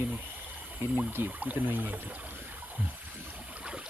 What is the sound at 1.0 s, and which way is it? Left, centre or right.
Speech, right.